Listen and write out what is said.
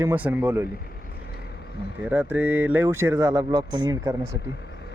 मसन बोलवली. मग ते रात्री लय उशीर झाला ब्लॉग पण एंड करण्यासाठी.